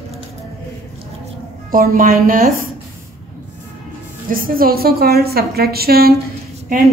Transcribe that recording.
or minus. This is also called subtraction and